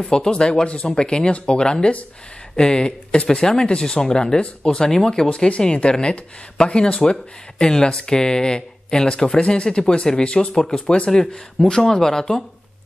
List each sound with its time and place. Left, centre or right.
0.0 s speech: left
5.3 s speech: left